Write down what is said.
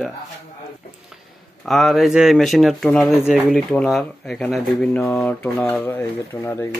আর এই যে মেশিনের টোনার, এই যে এগুলি টোনার, এখানে বিভিন্ন টোনার, এই যে টোনার।